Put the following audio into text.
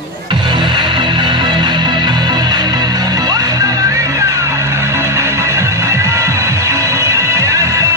(no speech)